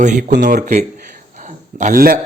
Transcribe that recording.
നിർവഹിക്കുന്നവർക്ക് നല്ല